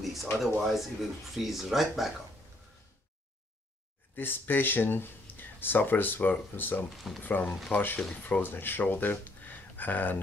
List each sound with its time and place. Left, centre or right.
0.0 s speech: centre
4.1 s speech: left
8.0 s speech: centre